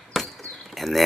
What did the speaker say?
And then